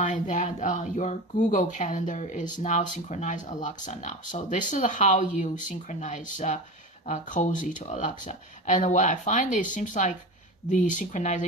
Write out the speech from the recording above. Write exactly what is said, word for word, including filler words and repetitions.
That uh, your Google Calendar is now synchronized Alexa now. So this is how you synchronize uh, uh, Cozi to Alexa. And what I find, it seems like the synchronization.